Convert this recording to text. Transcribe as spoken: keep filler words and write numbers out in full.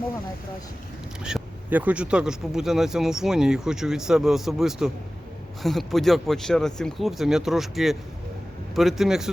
Найкраще. Я хочу також побути на цьому фоні і хочу від себе особисто подякувати ще раз цим хлопцям. Я трошки перед тим, як сюди.